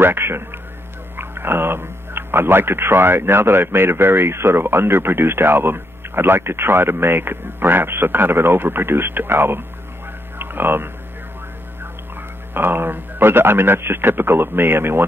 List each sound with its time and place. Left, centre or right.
0.0 s a man's voice: right
12.5 s speech: right